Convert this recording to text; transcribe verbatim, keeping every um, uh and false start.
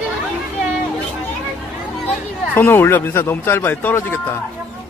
손을 올려, 민사. 너무 짧아. 떨어지겠다.